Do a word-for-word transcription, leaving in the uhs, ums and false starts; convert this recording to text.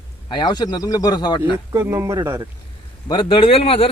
हा औषध ना तुमले भरोसा वाटणार. एकच नंबर आहे डायरेक्ट. बरं, दडवेल मा जर.